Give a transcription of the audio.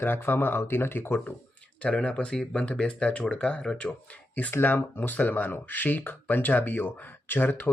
રાખવામાં આવતી નથી, ખોટું. ચાલો, એના પછી બંધ બેસતા જોડકા રચો. ઇસ્લામ મુસલમાનો, શીખ પંજાબીઓ.